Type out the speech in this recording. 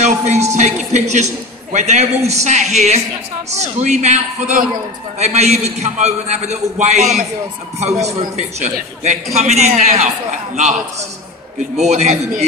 Selfies, taking pictures. When they're all sat here, scream out for them. They may even come over and have a little wave and pose for a picture. They're coming in now at last. Good morning and